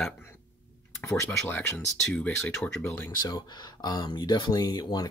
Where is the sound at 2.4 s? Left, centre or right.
Centre.